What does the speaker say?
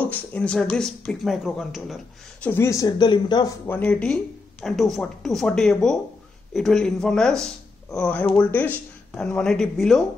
Inside this PIC microcontroller. So we set the limit of 180 and 240. 240 above it will inform as high voltage, and 180 below.